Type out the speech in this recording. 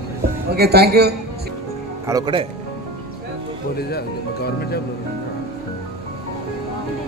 Okay, thank you. ఆడొక్కడే police job, government job.